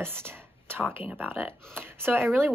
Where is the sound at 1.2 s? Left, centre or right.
Right.